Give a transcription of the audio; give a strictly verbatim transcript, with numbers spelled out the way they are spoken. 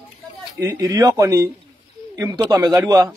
Iliyoko ni hii mtoto amezaliwa.